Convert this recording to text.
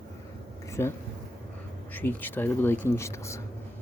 Güzel. Şu ilk çıtaydı, bu da ikinci çıtası.